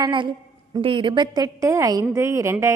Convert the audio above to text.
Channel. இன்று 28/5.